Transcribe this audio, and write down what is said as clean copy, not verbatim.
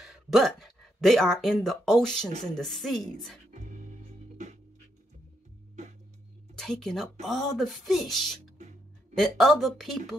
But they are in the oceans and the seas, taking up all the fish and other people.